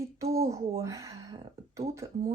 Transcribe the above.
Итогу тут.